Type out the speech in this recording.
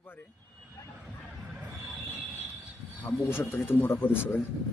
हा बघू शकता किती मोठा परिसर आहे.